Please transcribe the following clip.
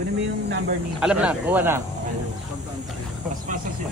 Kunin mo yung number ni. Alam na, kuha na.